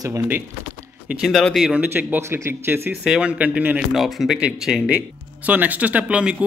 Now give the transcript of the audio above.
ఇవ్వండి. ఇచ్చిన తర్వాత ఈ రెండు చెక్ బాక్స్లు క్లిక్ చేసి save and continue అనేటువంటి ఆప్షన్పై క్లిక్ చేయండి. సో నెక్స్ట్ స్టెప్లో మీకు